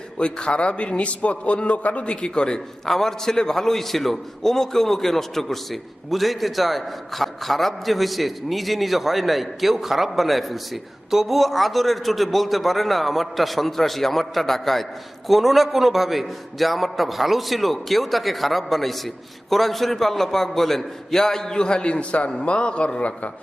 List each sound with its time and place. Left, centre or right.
0.2 s a man's voice: left
2.2 s a man's voice: left